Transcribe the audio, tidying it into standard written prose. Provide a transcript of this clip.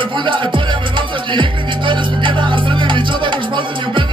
Bulja e parja me nota që hekni ditore s'po kena asene mi qota për shpazën ju.